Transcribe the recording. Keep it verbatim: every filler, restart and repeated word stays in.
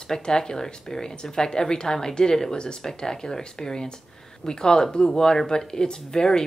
Spectacular experience. In fact, every time I did it, it was a spectacular experience. We call it blue water, but it's very